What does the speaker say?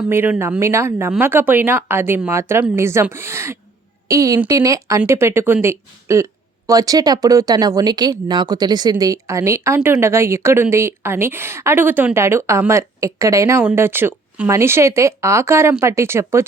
మీరు నమ్మినా నమ్మకపోయినా అది మాత్రం నిజం. ఈ ఇంటినే అంటిపెట్టుకుంది. వచ్చేటప్పుడు తన ఉనికి నాకు తెలిసింది అని అంటుండగా ఎక్కడుంది అని అడుగుతుంటాడు అమర్. ఎక్కడైనా ఉండొచ్చు, మనిషి అయితే ఆకారం పట్టి చెప్పొచ్చు.